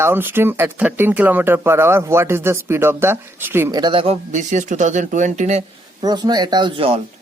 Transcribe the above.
Downstream at 13 kilometer per hour. What is the speed of the stream? এটা দেখো, BCS 2020 প্রশ্ন, এটাও জল।